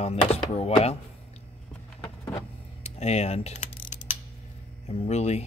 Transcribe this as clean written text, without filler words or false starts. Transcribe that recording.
On this for a while, and I'm really